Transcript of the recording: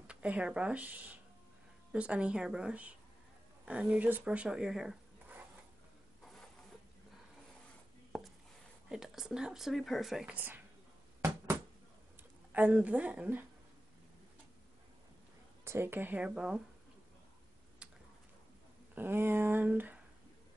A hairbrush, just any hairbrush, and you just brush out your hair. It doesn't have to be perfect. And then take a hair bow and